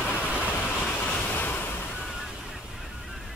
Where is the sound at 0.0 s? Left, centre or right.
Left.